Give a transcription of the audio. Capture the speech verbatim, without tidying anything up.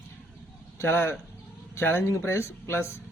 చాలా challenging price plus.